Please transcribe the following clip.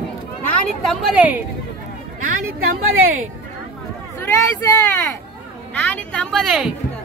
450, 450. Suresh 450.